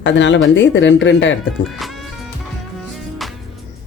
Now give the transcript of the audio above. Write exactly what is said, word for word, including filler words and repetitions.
அதனால் வந்து இது ரெண்டு ரெண்டாக எடுத்துக்கோங்க.